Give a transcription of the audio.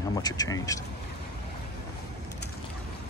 How much it changed.